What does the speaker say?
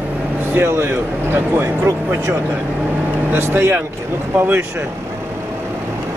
Сделаю такой круг почета до стоянки. Ну-ка повыше.